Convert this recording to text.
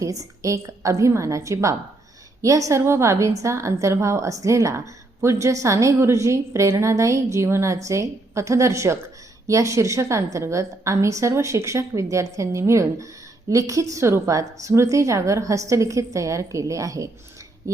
एक अभिमानाची बाब. या सर्व बाबींचा अंतर्भाव असलेला पूज्य साने गुरुजी प्रेरणादायी जीवनाचे पथदर्शक या शीर्षकांतर्गत आम्ही सर्व शिक्षक विद्यार्थ्यांनी मिळून लिखित स्वरूपात स्मृतिजागर हस्तलिखित तयार केले आहे.